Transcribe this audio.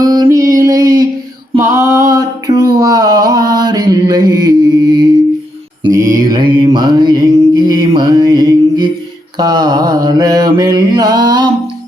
நிலை மாற்றுவாரில்லை. நிலை மயங்கி மயங்கி காலமெல்லாம்.